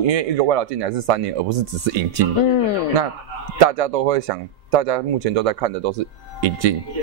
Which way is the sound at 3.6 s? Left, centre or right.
Right.